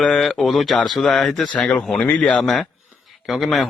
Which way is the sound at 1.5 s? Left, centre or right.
Left.